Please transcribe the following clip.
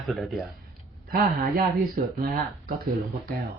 สุดอะเดียว ถ้าหายากที่สุดนะฮะก็คือหลวงพ่อแก้ว